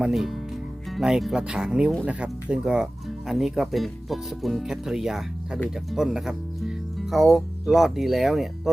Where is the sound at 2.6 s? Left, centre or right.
Centre.